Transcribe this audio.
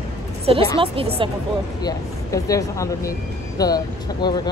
So this must be the second floor. Yes, because there's underneath the where we're going.